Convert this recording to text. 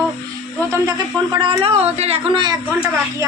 গৌতম দাকে ফোন করা হলো, ওদের এখনও 1 ঘন্টা বাকি।